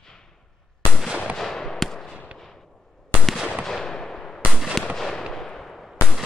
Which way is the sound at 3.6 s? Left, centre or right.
Centre.